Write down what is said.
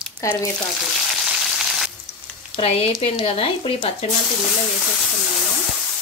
కరివేపాకు. ఫ్రై అయిపోయింది కదా, ఇప్పుడు ఈ పచ్చడి అంతా ఇందులో వేసేసుకున్నాను.